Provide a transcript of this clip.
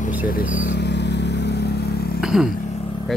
Series. Oke.